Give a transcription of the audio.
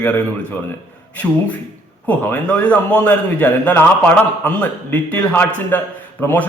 കയറി എന്ന് വിളിച്ചു പറഞ്ഞു. ഷൂഫി, ഓ അവൻ എന്തോ ഒരു സംഭവം എന്നായിരുന്നു വിചാരം. എന്തായാലും ആ പടം അന്ന് ലിറ്റിൽ ഹാർട്സിന്റെ പ്രൊമോഷൻ.